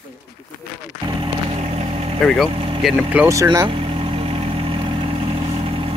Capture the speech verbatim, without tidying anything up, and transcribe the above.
There we go. Getting them closer now.